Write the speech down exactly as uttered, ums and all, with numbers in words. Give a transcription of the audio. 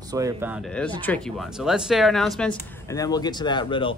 Sawyer found it. It was a tricky one. So let's say our announcements, and then we'll get to that riddle.